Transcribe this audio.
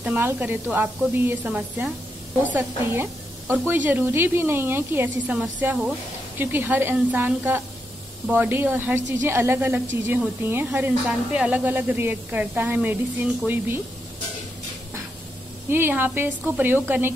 इस्तेमाल करें तो आपको भी ये समस्या हो सकती है। और कोई ज़रूरी भी नहीं है कि ऐसी समस्या हो, क्योंकि हर इंसान का बॉडी और हर चीज़ें अलग अलग चीज़ें होती हैं, हर इंसान पे अलग अलग रिएक्ट करता है मेडिसिन कोई भी। ये यहाँ पे इसको प्रयोग करने।